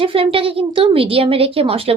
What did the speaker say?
ফ্লেমটাকে কিন্তু মিডিয়ামে রেখে মশলা।